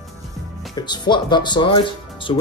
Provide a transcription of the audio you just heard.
It's flat that side, so